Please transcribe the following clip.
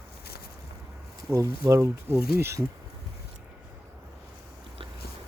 Var olduğu için.